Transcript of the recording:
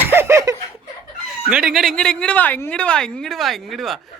ഇങ്ങോട്ട് ഇങ്ങോട്ട് ഇങ്ങോട്ട് ഇങ്ങോട്ട് വാ, ഇങ്ങോട്ട് വാ, ഇങ്ങോട്ട് വാ, ഇങ്ങോട്ട് വാ.